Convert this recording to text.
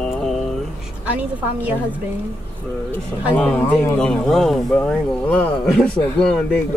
I need to find me a husband. Bro, it's a blind date going wrong, bro. I ain't gonna lie. It's a blind date.